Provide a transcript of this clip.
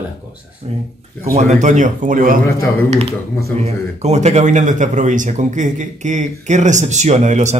Las cosas. ¿Cómo anda, Antonio? ¿Cómo le va? Buenas tardes, un gusto. ¿Cómo están ustedes? ¿Cómo está caminando esta provincia? ¿Con qué recepciona de los